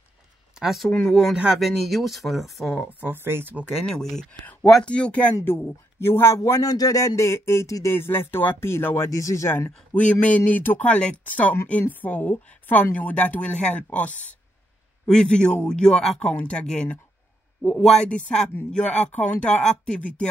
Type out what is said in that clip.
I soon won't have any use for Facebook anyway. What you can do, you have 180 days left to appeal our decision. We may need to collect some info from you that will help us review your account again. Why this happened? Your account or activity.